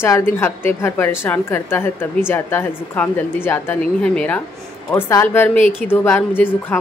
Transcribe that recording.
4 दिन हफ्ते भर परेशान करता है तभी जाता है, ज़ुकाम जल्दी जाता नहीं है मेरा। और साल भर में एक ही दो बार मुझे ज़ुकाम।